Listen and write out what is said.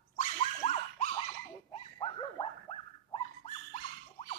(no speech)